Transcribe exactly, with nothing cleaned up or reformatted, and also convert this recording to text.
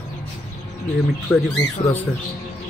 ये मिट्ठू है जी, खूबसूरत से।